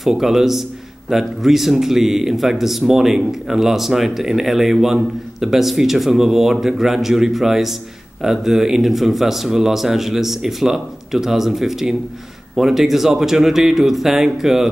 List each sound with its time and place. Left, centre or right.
0.0 s speech: centre